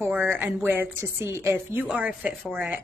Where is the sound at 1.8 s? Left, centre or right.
Right.